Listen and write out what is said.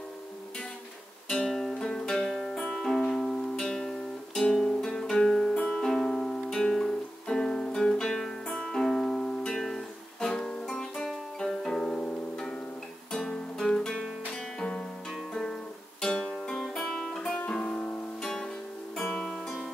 (no speech)